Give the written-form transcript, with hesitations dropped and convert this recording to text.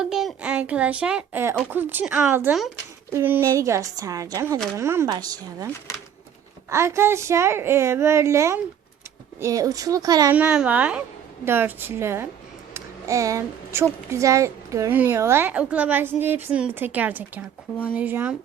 Bugün arkadaşlar okul için aldığım ürünleri göstereceğim. Hadi o zaman başlayalım. Arkadaşlar böyle uçlu kalemler var. Dörtlü. Çok güzel görünüyorlar. Okula başlayınca hepsini teker teker kullanacağım.